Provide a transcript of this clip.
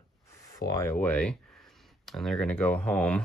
fly away, and they're going to go home.